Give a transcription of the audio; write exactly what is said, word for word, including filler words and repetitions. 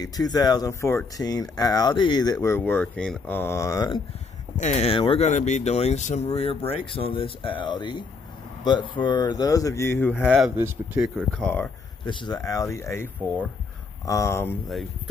two thousand fourteen Audi that we're working on, and we're gonna be doing some rear brakes on this Audi. But for those of you who have this particular car, this is an Audi A four. Um, they